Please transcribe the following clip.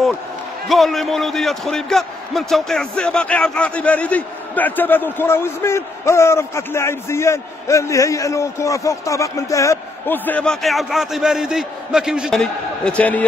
جول لمولودية خريبكة من توقيع الزئبقي عبد العاطي باريدي بعد تبادل كروي زميل رفقة اللاعب زيان اللي هيئ له كرة فوق طبق من ذهب، والزئبقي عبد العاطي باريدي ما كيوجد. ثانية.